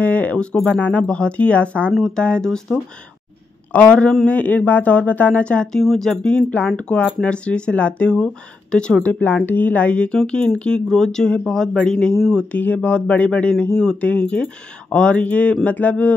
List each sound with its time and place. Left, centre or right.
0.0 s speech: left
3.7 s speech: left
6.3 s speech: left
9.0 s speech: left; by 12.4 s centre
12.4 s speech: left